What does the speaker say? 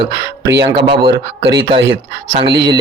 प्रियांका बाबर करीत आहेत. सांगली जिल्ह्यात.